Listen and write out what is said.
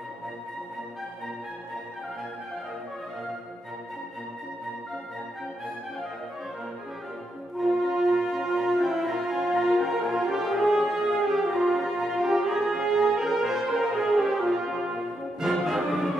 (no speech)